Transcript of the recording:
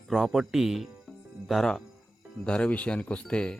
Property ధర విషయానికి వస్తే.